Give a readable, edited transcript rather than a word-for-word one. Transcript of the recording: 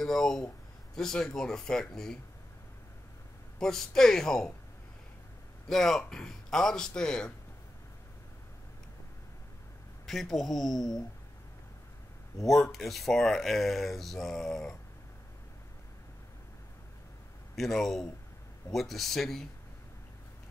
You know, this ain't going to affect me. But stay home. Now, I understand people who work as far as, you know, with the city.